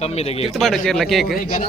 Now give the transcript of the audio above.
ತಿರ್ತು ಪಾಡು ಚೇರ್ಲ ಕೇಕ್.